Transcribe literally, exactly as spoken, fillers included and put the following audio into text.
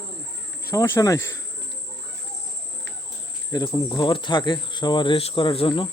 সমস্যা নাই। এরকম ঘর থাকে সবার রেস্ট করার জন্য।